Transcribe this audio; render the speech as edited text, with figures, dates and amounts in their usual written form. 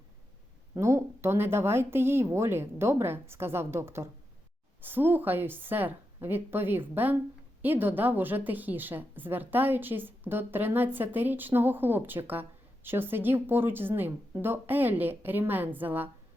Ну, то не давайте їй волі, добре, сказав доктор. Слухаюсь, сер, відповів Бен і додав уже тихіше, звертаючись до 13-річного хлопчика, що сидів поруч з ним, до Еллі Рімензела.